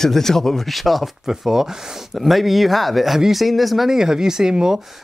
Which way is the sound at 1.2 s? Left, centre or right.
Centre.